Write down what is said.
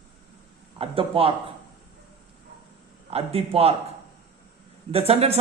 At the park, at the park. இந்த sentence.